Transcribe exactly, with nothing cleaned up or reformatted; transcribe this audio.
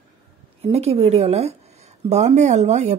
இன்றைக்கி வீடியோவில் பாம்பே அல்வா.